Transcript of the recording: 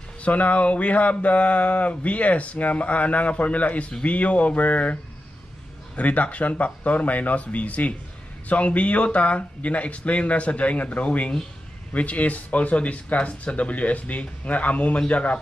So now we have the VS nga ana nga formula is VU over reduction factor minus VC. So ang VU ta gina-explain ra sa dya nga drawing, which is also discussed sa WSD nga amo man dya ka.